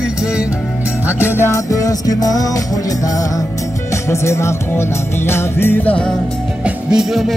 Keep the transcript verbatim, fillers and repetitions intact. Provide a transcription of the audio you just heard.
Aquele adeus que não pude dar, você marcou na minha vida, viveu meu.